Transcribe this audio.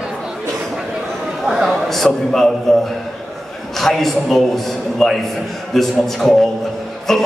Something about the highs and lows in life. This one's called The